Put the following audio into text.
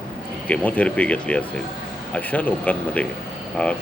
Chemotherapy घेतली असेल, अशा लोकांमध्ये हा.